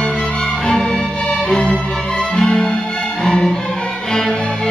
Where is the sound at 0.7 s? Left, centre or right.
Centre.